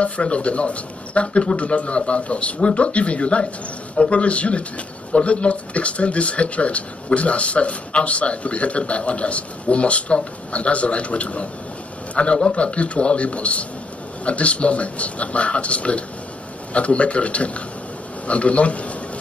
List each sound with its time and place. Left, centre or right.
0.0 s a man's voice: left